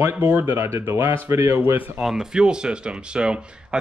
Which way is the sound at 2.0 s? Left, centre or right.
Centre.